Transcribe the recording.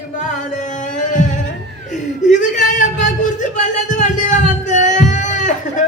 இதுக்காக அப்பா குறிச்சி பல்லது வண்டியில வந்து.